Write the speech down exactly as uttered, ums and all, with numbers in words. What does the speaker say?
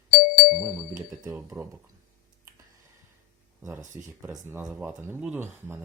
По-моєму, біля п'яти обробок. Зараз всіх їх називати не буду. У мене